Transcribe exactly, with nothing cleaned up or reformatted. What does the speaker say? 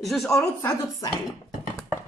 جوج اورو تسعة وتسعين.